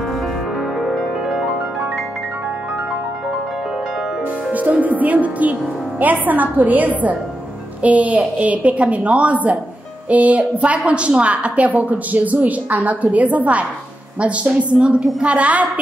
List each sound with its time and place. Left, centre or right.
0.7 s music: centre
4.5 s a woman's voice: right